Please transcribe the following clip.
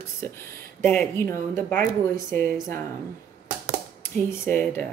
That, you know, in the Bible it says, he said,